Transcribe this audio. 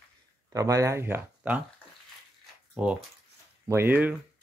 Trabalhar já, tá? Ó, banheiro.